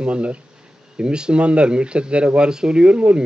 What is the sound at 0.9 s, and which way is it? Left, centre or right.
Speech, right.